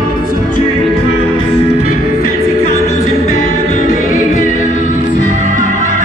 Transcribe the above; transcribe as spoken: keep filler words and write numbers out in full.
Fancy condos in Beverly Hills.